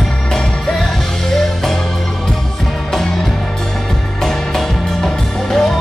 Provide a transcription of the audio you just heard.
Yeah, yeah.